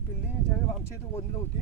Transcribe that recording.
पिल्ली ज्यावेळी आमच्या इथं गोंधळ होती.